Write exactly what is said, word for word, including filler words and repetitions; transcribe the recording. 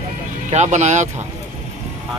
क्या बनाया था?